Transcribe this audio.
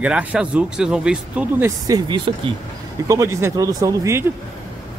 Graxa azul, que vocês vão ver isso tudo nesse serviço aqui. E como eu disse na introdução do vídeo,